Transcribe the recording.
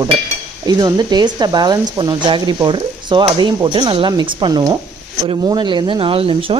இது வந்து டேஸ்ட்டை பேலன்ஸ் பண்ணும் jaggery powder. So அதையும் போட்டு நல்லா மிக்ஸ் பண்ணுவோம். ஒரு 3லேருந்து 4 நிமிஷம்.